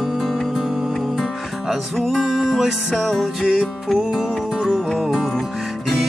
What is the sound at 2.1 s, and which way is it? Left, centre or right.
Music, centre.